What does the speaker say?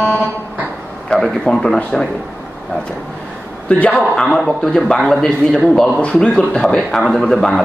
কারো কি phone tone আসছে নাকি? আচ্ছা, তো যা হোক, আমার বক্তব্য যে বাংলাদেশ নিয়ে যখন গল্প শুরুই করতে হবে, আমাদের মধ্যে বাংলাদেশ।